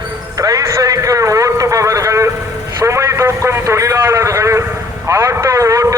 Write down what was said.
Tricycle ஓட்டுபவர்கள், சுமை தூக்கும் தொழிலாளர்கள், ஆட்டோ ஓட்டு.